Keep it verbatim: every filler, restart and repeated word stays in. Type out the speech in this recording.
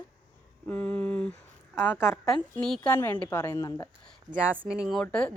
ആ കർട്ടൻ നീക്കാൻ വേണ്ടി പറയുന്നുണ്ട്. ജാസ്മിൻ ഇങ്ങോട്ട്.